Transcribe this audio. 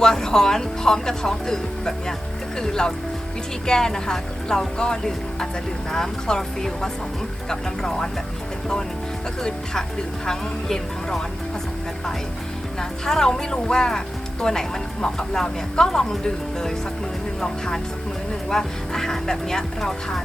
ตัวร้อนพร้อมกับท้องอืดแบบเนี้ยก็คือเราวิธีแก้นะคะ เราก็ดื่มอาจจะดื่มน้ำคลอโรฟิลผสมกับน้ำร้อนแบบนี้เป็นต้น ก็คือดื่มทั้งเย็นทั้งร้อนผสมกันไปนะถ้าเราไม่รู้ว่าตัวไหนมันเหมาะกับเราเนี่ยก็ลองดื่มเลยสักมื้อหนึ่งลองทานสักมื้อหนึ่งว่าอาหารแบบเนี้ยเราทาน